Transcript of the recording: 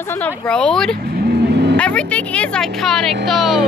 On the road, everything is iconic though.